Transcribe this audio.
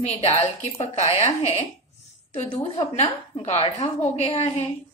में डाल के पकाया है तो दूध अपना गाढ़ा हो गया है।